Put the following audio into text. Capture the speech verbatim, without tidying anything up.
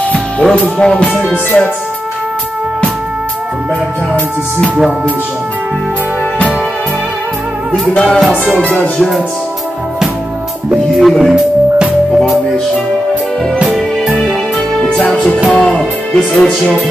The earth is born to save a set for mankind to seek groundation. We deny ourselves as yet the healing of our nation. The time shall come, this earth shall